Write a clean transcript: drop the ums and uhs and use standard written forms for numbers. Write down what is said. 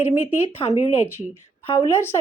निर्मिती थांबविण्याची. फाउलर.